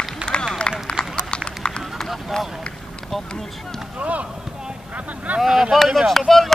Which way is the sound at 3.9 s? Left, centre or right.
Right.